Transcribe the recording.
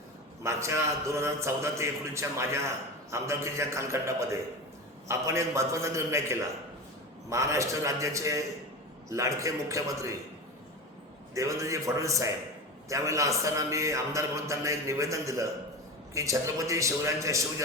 मागच्या 2014 ते 19च्या माझ्या आमदारकीच्या कालखंडामध्ये आपण एक महत्त्वाचा निर्णय केला. महाराष्ट्र राज्याचे लाडके मुख्यमंत्री देवेंद्रजी फडणवीस साहेब त्यावेळेला असताना मी आमदार म्हणून त्यांना एक निवेदन दिलं की छत्रपती शिवरायांच्या.